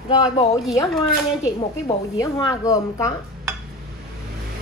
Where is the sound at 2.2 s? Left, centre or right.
Centre.